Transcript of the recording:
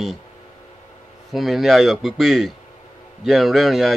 Fún mi ní ayọ̀ pípé, jẹ́ n rẹ́rìn.